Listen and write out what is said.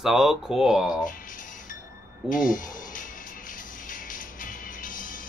So cool. Ooh.